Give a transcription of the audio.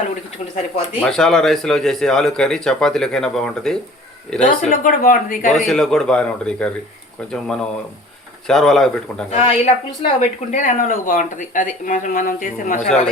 ఉడికించుకుంటే సరిపోద్ది. మసాలా రైస్లో చేసే ఆలు కర్రీ చపాతీలకైనా బాగుంటుంది, దోశలకు కూడా బాగుంటుంది. దోశలో కూడా బాగానే ఉంటుంది ఈ కర్రీ. కొంచెం మనం షార్వాలాగా పెట్టుకుంటాం కదా. ఇలా పులుసులాగా పెట్టుకుంటే అన్నంలోకి బాగుంటుంది. అది మనం చేసే మసాలా.